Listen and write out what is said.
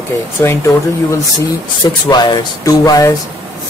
Okay, so in total you will see 6 wires, 2 wires.